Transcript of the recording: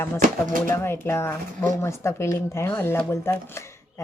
મસ્ત બોલે હોય એટલે બહુ મસ્ત ફિલિંગ થાય હો અલ્લાહ બોલતા.